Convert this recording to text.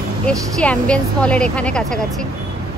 এসছি অ্যাম্বিয়েন্স মলের এখানে কাছাকাছি।